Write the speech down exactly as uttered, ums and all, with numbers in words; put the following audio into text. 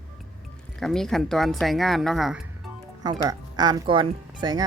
ก็มีขั้นตอนใส่งานเนาะค่ะ เราก็อ่านก่อนใส่งาน.